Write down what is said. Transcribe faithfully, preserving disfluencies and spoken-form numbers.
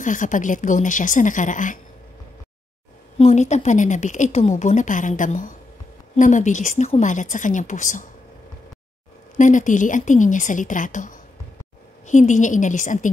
Nakakapag-let go na siya sa nakaraan. Ngunit ang pananabik ay tumubo na parang damo na mabilis na kumalat sa kanyang puso. Nanatili ang tingin niya sa litrato. Hindi niya inalis ang tingin.